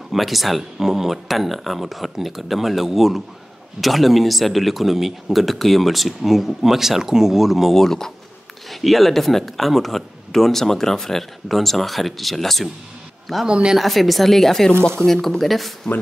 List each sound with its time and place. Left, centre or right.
0.1 s speech: centre
7.8 s speech: centre
13.5 s speech: centre
13.7 s speech: centre